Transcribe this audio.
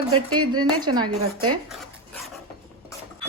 ಗಟ್ಟಿ ಇದ್ರೇ ಚೆನ್ನಾಗಿರುತ್ತೆ.